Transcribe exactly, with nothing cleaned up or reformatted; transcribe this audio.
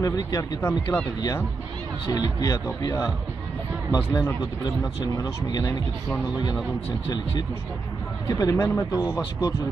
Βρει και αρκετά μικρά παιδιά σε ηλικία, τα οποία μας λένε ότι πρέπει να τους ενημερώσουμε για να είναι και του χρόνου εδώ για να δουν την εξέλιξή τους και περιμένουμε το βασικό τους.